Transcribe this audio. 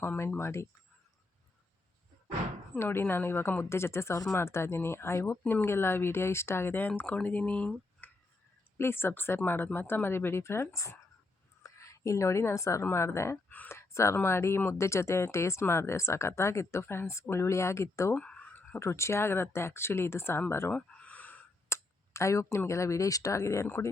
Comment ಮಾಡಿ. ನೋಡಿ, ನಾನು ಇವಾಗ ಮುದ್ದೆ ಜೊತೆ ಸರ್ವ್ ಮಾಡ್ತಾಯಿದ್ದೀನಿ. I hope ನಿಮಗೆಲ್ಲ ವಿಡಿಯೋ ಇಷ್ಟ ಆಗಿದೆ ಅಂದ್ಕೊಂಡಿದ್ದೀನಿ. ಪ್ಲೀಸ್ ಸಬ್ಸ್ಕ್ರೈಬ್ ಮಾಡೋದು ಮಾತ್ರ ಮರಿಬೇಡಿ ಫ್ರೆಂಡ್ಸ್. ಇಲ್ಲಿ ನೋಡಿ, ನಾನು ಸರ್ವ್ ಮಾಡಿದೆ. ಸರ್ವ್ ಮಾಡಿ ಮುದ್ದೆ ಜೊತೆ ಟೇಸ್ಟ್ ಮಾಡಿದೆ. ಸಖತ್ತಾಗಿತ್ತು ಫ್ರೆಂಡ್ಸ್, ಹುಳಿ ಹುಳಿಯಾಗಿತ್ತು, ರುಚಿಯಾಗಿರುತ್ತೆ ಆ್ಯಕ್ಚುಲಿ ಇದು ಸಾಂಬಾರು. I hope ನಿಮಗೆಲ್ಲ ವಿಡಿಯೋ ಇಷ್ಟ ಆಗಿದೆ ಅಂದ್ಕೊಂಡು.